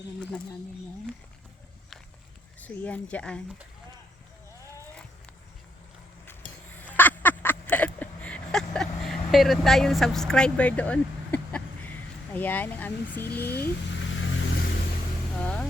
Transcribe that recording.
Naman namin yan. So yan dyan. Meron tayong subscriber doon. Ayan ang aming sili. Oh.